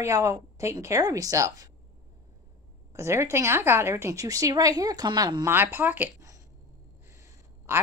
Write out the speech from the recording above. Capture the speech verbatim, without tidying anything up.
Y'all taking care of yourself? 'Cause everything I got, everything you see right here, come out of my pocket. I